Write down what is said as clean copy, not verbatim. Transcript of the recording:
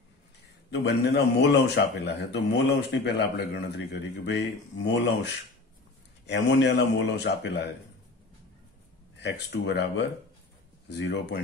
તો બંનેના મોલ અંશ આપેલા છે. તો મોલ અંશની પહેલા આપણે ગણતરી કરી કે ભાઈ, મોલ અંશ, એમોનિયાના મોલ અંશ આપેલા છે, X2 બરાબર 0.